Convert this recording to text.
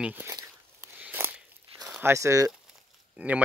Hai să ne mai